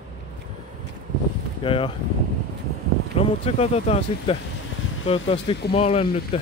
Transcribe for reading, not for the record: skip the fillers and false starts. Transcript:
Ja. No mut se katsotaan sitten. Toivottavasti kun mä olen nyt.